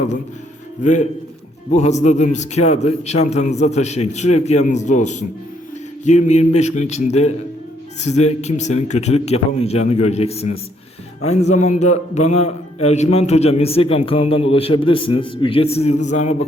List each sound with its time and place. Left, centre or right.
0.8 s a man's voice: left